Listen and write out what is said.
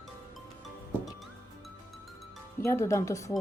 Я додам до свого